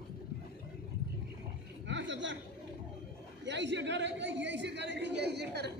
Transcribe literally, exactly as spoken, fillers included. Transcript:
हाँ चाचा, यही से करे, यही से करे, यही से करे।